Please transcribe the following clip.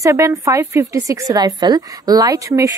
7 556 rifle, light machine.